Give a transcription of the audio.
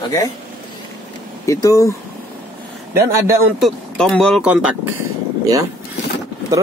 Oke. Itu, dan ada untuk tombol kontak ya. Terus.